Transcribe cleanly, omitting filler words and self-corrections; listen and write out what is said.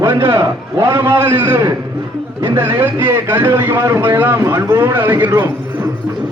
கொஞ்சம் ஓரமாக நின்று இந்த நிகழ்ச்சியை கண்டுகளிக்குமாறு உங்களை எல்லாம் அன்போடு அழைக்கின்றோம்.